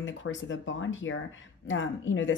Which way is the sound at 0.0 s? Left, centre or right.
Left.